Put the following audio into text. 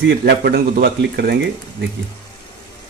Left button को दोबारा click कर देंगे। देखिए।